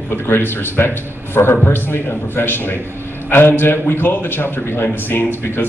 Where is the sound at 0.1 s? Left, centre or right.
Left.